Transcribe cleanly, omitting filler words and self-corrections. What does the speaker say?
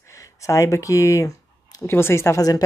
Saiba que o que você está fazendo.